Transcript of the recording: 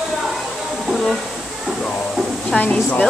Little Chinese village.